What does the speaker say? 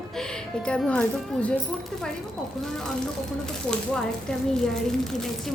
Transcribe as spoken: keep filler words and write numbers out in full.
এটা আমি হয়তো পুজোয় পরতে পারি বা কখনো অন্য কখনো তো পরবো। আরেকটা আমি ইয়াররিং কিনেছি।